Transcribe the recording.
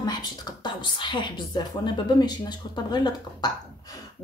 ما حبش يتقطع وصحيح بزاف، وأنا بابا ما يشريناش cartable غير لا تقطع.